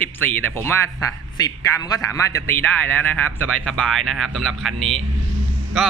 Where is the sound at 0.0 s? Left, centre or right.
Centre.